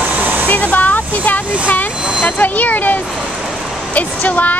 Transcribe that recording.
See the ball, 2010? That's what year it is. It's July.